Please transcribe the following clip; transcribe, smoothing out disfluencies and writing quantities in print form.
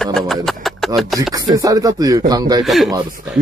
まだマイルド。あ、熟成されたという考え方もあるっすから。